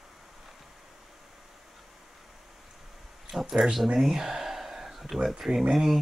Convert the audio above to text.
Oh, there's the Mini. Duet 3 Mini.